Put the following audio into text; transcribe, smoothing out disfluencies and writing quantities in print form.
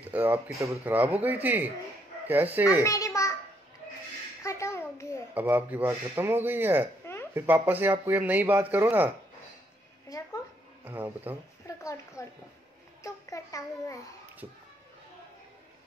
आपकी तबीयत खराब हो गई थी? कैसे? अब मेरी बात खत्म हो गई है। अब आपकी बात खत्म हो गई है? फिर पापा से आप कोई अब नई बात करो ना। रखो। हाँ बताओ। रिकॉर्ड करो। चुप करता हूँ मैं। चुप।